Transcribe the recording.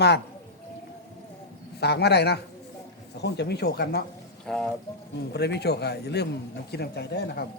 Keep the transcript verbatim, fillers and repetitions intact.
ารถ ฝากมาได้นะ ก็คงจะมีโชคกันเนาะ ครับ อืมพอได้มีโชคอะอย่าลืมน้ำคิดน้ำใจได้นะครับ